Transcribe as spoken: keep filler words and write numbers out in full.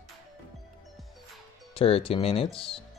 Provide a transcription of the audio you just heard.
thirty minutes.